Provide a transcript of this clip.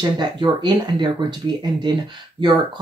That you're in, and they're going to be ending your